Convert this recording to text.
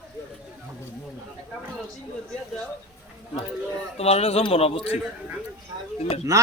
তোমার এটা জমবো না, বুঝছি। না।